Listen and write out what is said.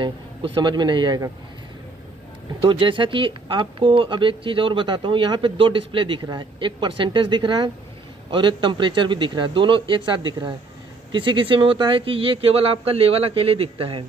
कुछ समझ में नहीं आएगा। तो जैसा कि आपको अब एक चीज़ और बताता हूँ, यहाँ पे दो डिस्प्ले दिख रहा है, एक परसेंटेज दिख रहा है और एक टेम्परेचर भी दिख रहा है, दोनों एक साथ दिख रहा है। किसी किसी में होता है कि ये केवल आपका लेवल अकेले दिखता है।